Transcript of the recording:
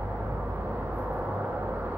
(no speech)